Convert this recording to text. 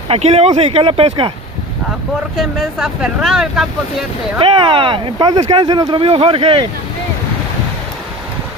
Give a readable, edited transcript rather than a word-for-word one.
Aquí le vamos a dedicar la pesca. A Jorge Mesa Ferrado, el campo 7. ¡Ea! En paz descanse nuestro amigo Jorge.